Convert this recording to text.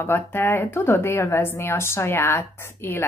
Te tudod élvezni a saját